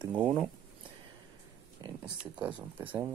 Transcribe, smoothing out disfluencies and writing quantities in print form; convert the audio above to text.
Tengo uno. En este caso empecemos.